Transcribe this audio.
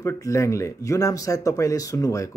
ल्याङले, यो नाम सायद तपाईँले सुन्नुभएको।